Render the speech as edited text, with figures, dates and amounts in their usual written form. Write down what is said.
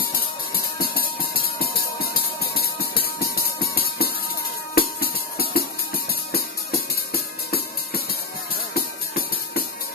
(no speech)